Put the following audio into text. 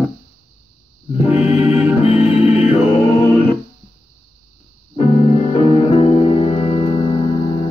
Lead me, O.